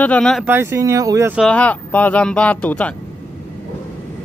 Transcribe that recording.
这个呢，111年5月12号，838堵站。